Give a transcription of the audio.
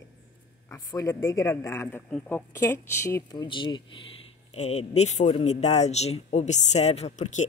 A folha degradada com qualquer tipo de deformidade, observa, porque